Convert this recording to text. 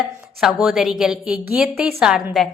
சகோதரிகள் எகியத்தை சார்ந்த.